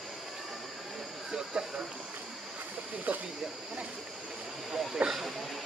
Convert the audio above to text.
ទឹកពីនេះ។